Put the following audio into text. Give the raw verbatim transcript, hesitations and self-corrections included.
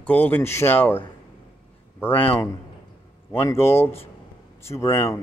Golden shower. Brown. One gold, two brown.